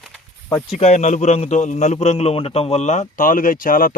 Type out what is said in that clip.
పచ్చికాయ నలుపు రంగులో ఉండటం వల్ల తాలుగాయ చాలా.